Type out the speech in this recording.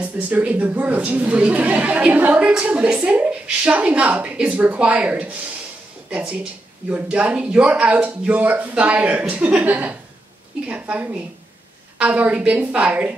Listener in the world, you freak. In order to listen, shutting up is required. That's it. You're done, you're out, you're fired. You can't fire me. I've already been fired.